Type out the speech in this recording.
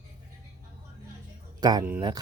กันนะ